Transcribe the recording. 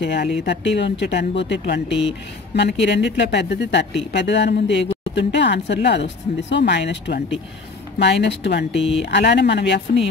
చేయాలి. 30లోంచి 10 పోతే 20. మనకి రెండిట్లో పెద్దది 30, పెద్దదాని ముందు ఏ గుర్తుంటే ఆన్సర్లో అది వస్తుంది. సో -20, -20. అలానే మనం ఎఫ్ని